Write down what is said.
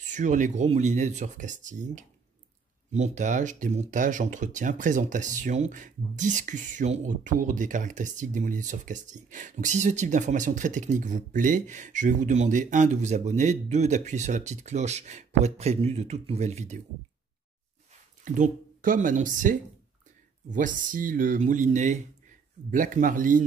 Sur les gros moulinets de surfcasting. Montage, démontage, entretien, présentation, discussion autour des caractéristiques des moulinets de surfcasting. Donc si ce type d'information très technique vous plaît, je vais vous demander 1 de vous abonner, 2 d'appuyer sur la petite cloche pour être prévenu de toute nouvelle vidéo. Donc comme annoncé, voici le moulinet Black Marlin.